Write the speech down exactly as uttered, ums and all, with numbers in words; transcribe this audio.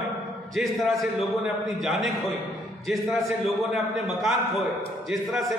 जिस तरह से लोगों ने अपनी जानें खोई, जिस तरह से लोगों ने अपने मकान खोए, जिस तरह से।